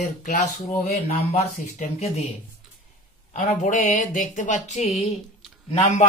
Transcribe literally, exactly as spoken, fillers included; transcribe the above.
Class শুরু হবে number সিস্টেমকে দিয়ে। আমরা বোর্ডে দেখতে পাচ্ছি নাম্বার।